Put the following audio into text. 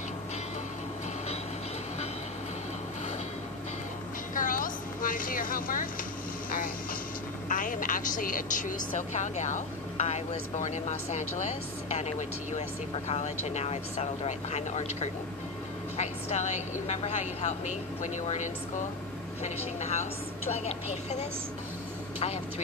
Girls, want to do your homework? All right. I am actually a true SoCal gal. I was born in Los Angeles, and I went to USC for college, and now I've settled right behind the orange curtain. All right, Stella, you remember how you helped me when you weren't in school, finishing the house? Do I get paid for this? I have three.